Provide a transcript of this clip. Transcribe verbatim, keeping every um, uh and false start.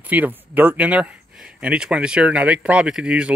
Feet of dirt in there, and each one of these here. Now they probably could use a